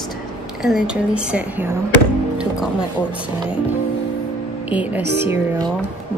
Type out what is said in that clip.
I literally sat here, took out my Oatside, ate a cereal.